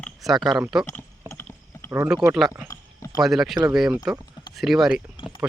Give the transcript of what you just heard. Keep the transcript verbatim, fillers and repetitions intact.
సహకారంతో రెండు కోట్ల పది లక్షల వ్యయంతో శ్రీవారి.